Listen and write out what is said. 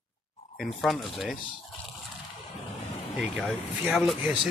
In front of this, here you go. If you have a look here, see